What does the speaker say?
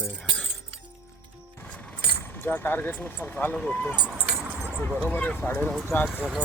ज्या टार्गेटनुसार चालत होतो ते बरोबर आहे. 9:30च्या आत झालं.